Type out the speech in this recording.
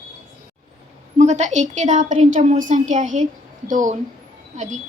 मग आता 1 ते 10पर्यंतच्या मूळ संख्या आहेत 2 अधिक.